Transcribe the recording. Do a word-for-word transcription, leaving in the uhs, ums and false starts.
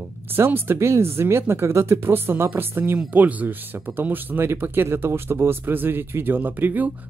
В целом стабильность заметна, когда ты просто-напросто ним пользуешься, потому что на репаке для того, чтобы воспроизводить видео на превью,